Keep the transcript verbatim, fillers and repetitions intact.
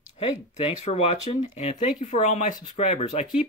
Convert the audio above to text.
Hey, thanks for watching, and thank you for all my subscribers. I keep